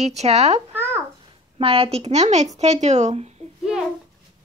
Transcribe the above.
Իջավ։ Մարատիկն է մեծ, թե դու։ Ես։